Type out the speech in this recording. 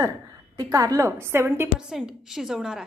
तर ती कारलं 70% शिजवणार आहे.